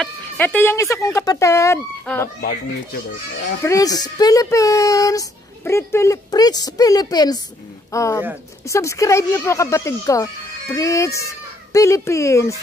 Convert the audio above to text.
Ito yung isa kong kapatid. Bagong YouTuber. Preach Philippines. Preach Philippines. Subscribe niyo po kapatid ko. Preach Philippines.